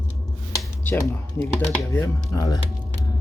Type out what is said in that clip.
Ciemno, nie widać, ja wiem, no ale.